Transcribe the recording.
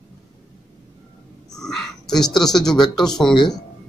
तो इस तरह से जो वेक्टर्स होंगे।